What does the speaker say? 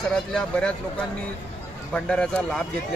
परिसरातल्या बऱ्याच लोकांनी भंडाऱ्याचा लाभ घेतला.